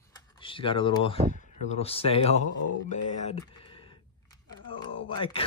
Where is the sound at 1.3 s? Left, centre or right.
Left.